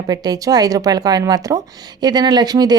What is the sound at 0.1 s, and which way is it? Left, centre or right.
A woman's voice, centre.